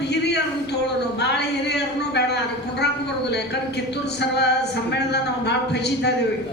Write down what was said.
ಹಿರಿಯರನ್ನು ತಗೊಳ್ಳೋಣ, ಭಾಳ ಹಿರಿಯರನ್ನು ಬೇಡ, ಅದು ಕುಂಡ್ರಾಕು ಬರೋದಿಲ್ಲ. ಯಾಕಂದ್ರೆ ಕಿತ್ತೂರು ಸರ್ವ ಸಮ್ಮೇಳನದ ನಾವು ಭಾಳ ಫಜೀತಾ ಇದೀವಿ.